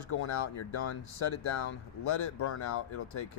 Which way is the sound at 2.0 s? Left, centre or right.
Left.